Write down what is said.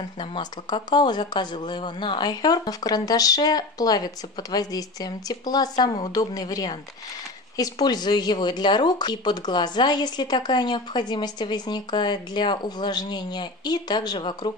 Масло какао, заказывала его на iHerb. В карандаше плавится под воздействием тепла, самый удобный вариант. Использую его и для рук, и под глаза, если такая необходимость возникает для увлажнения, и также вокруг.